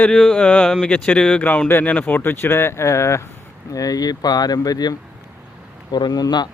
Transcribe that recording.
ഒരു മികച്ചൊരു ഗ്രൗണ്ട് തന്നെയാണ് ഫോർട്ട് കൊച്ചിയുടെ ഈ പാരമ്പര്യം ഉറങ്ങുന്ന.